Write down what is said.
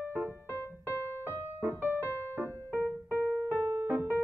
(no speech)